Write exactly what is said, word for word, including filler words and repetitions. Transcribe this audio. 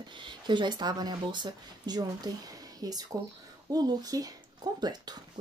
Que eu já estava, né, a bolsa de ontem. E esse ficou o look completo.